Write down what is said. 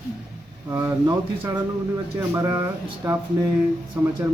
9થી 9:30ની વચ્ચે અમારા સ્ટાફને સમાચાર.